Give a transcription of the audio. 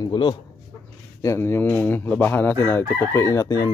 Gulo. Yan, yung labahan natin na itutupiin natin yan.